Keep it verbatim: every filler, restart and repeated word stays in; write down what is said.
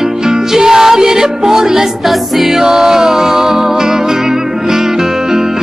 Ya viene por la estación.